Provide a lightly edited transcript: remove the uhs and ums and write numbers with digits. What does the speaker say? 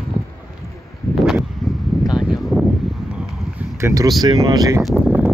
Tanio. No. Piętrusy masz i.